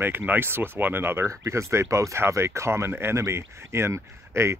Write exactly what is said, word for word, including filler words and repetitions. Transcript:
Make nice with one another because they both have a common enemy in a